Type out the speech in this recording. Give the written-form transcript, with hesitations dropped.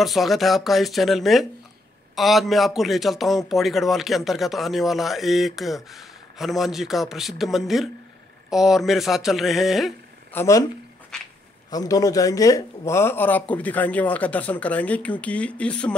स्वागत है आपका इस चैनल में। आज मैं आपको ले चलता हूं पौड़ी गढ़वाल के अंतर्गत आने वाला एक हनुमान जी का प्रसिद्ध मंदिर, और मेरे साथ चल रहे हैं अमन। हम दोनों जाएंगे वहां और आपको भी दिखाएंगे, वहां का दर्शन कराएंगे, क्योंकि इस